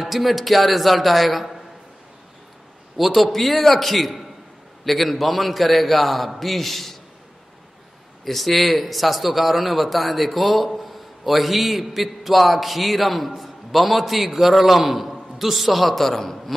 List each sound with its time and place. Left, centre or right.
0.0 s a man's voice: centre
3.0 s a man's voice: centre
3.3 s a man's voice: centre
8.3 s a man's voice: centre